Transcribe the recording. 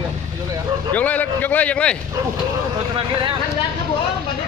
ยกเลยยกเลยยกเลย ท่านยักษ์ครับผมสวัสดี